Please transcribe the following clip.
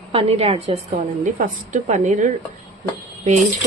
Paneer add చేసుకోవాలండి. First paneer వేయించుకు.